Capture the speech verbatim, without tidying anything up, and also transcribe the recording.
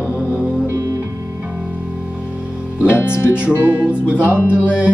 Let's betroth without delay.